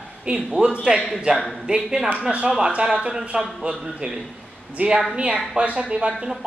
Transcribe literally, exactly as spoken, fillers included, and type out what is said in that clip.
এই বোধটা একটু জাগুক, দেখবেন আপনার সব আচার আচরণ সব বদলে দেবে। যে আপনি এক পয়সা দেওয়ার জন্য।